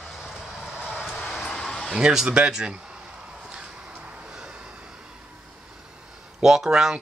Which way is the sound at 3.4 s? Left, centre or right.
Centre.